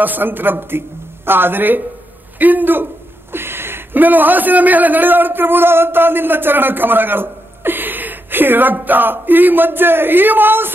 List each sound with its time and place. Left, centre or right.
0.0 s a man's voice: right